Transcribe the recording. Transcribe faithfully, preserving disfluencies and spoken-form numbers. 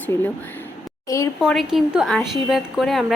ছিল। এরপরে কিন্তু আশীর্বাদ করে আমরা।